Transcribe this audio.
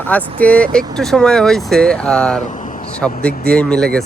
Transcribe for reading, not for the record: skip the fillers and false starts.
আজকে একটু সময় হয়েছে আর সব দিক দিয়েই মিলে গেছে।